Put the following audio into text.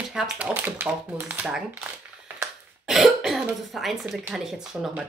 Herbst aufgebraucht, muss ich sagen. Aber so vereinzelte kann ich jetzt schon nochmal.